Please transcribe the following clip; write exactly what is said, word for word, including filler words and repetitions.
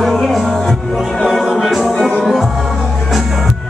Yeah.